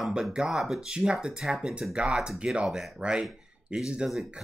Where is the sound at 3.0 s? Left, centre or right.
Centre.